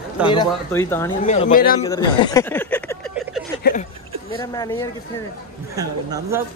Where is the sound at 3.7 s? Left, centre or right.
Left.